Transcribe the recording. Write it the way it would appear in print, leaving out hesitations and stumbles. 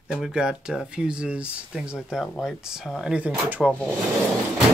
Then we've got fuses, things like that, lights, anything for 12 volt.